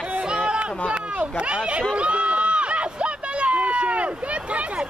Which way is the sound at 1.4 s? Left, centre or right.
Right.